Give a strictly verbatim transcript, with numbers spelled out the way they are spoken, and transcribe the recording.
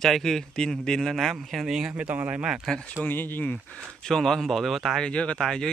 ใจคือดินดินและน้ำแค่นั้นเองครับไม่ต้องอะไรมากฮะช่วงนี้ยิ่งช่วงร้อนผมบอกเลยว่าตายกันเยอะก็ตายเยอะ